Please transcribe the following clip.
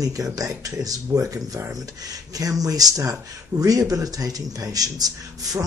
He go back to his work environment? Can we start rehabilitating patients from